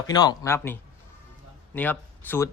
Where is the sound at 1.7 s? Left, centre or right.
Centre.